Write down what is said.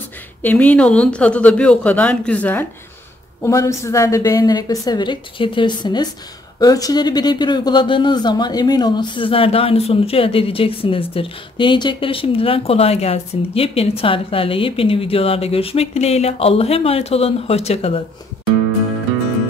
Emin olun tadı da bir o kadar güzel. Umarım sizler de beğenerek ve severek tüketirsiniz. Ölçüleri birebir uyguladığınız zaman emin olun sizler de aynı sonucu elde edeceksinizdir. Deneyeceklere şimdiden kolay gelsin. Yepyeni tariflerle, yepyeni videolarla görüşmek dileğiyle. Allah'a emanet olun. Hoşça kalın.